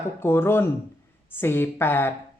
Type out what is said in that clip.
กุกูรุ่น 48